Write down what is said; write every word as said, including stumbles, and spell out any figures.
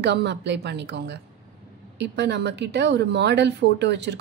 Come apply பண்ணிக்கோங்க. இப்போ நம்மக்கிட்ட ஒரு மாடல் ஃபோட்டோ வச்சுருக்கோம்.